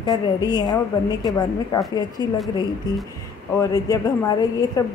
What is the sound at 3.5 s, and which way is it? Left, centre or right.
A woman's voice, centre.